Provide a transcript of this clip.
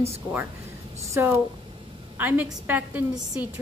Score. So I'm expecting to see